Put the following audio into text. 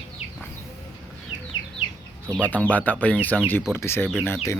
So batang bata pa yung isang G47 natin.